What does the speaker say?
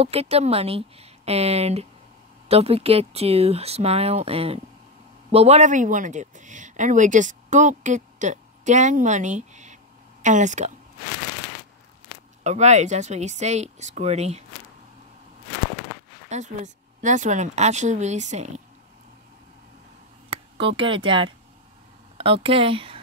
Get the money and don't forget to smile and, well, whatever you want to do. Anyway, just go get the dang money and let's go. Alright, that's what you say, Squirty. That's what I'm actually really saying. Go get it, Dad. Okay.